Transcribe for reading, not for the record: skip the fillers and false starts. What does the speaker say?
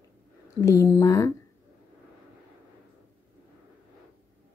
5.